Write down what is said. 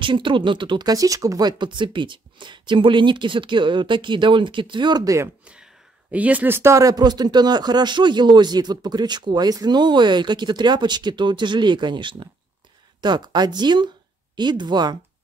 Очень трудно вот эту вот косичку бывает подцепить. Тем более нитки все-таки такие довольно-таки твердые. Если старая простынь, то она хорошо елозит вот по крючку, а если новая, какие-то тряпочки, то тяжелее, конечно. Так, 1 и 2.